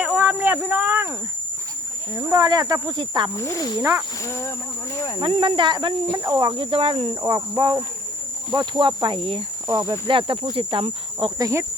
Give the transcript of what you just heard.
ออมแล้วพี่น้อง เห็นบ่แล้วแต่ผู้สิต่ำนี่หลีเนาะ เออ มันอยู่ในวัน มันได้มันออกอยู่แต่ว่ามันออกบ่ทั่วไป ออกแบบแล้วแต่ผู้สิตำออกแต่เฮ็ด